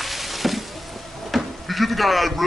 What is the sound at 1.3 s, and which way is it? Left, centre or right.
Sheep, centre.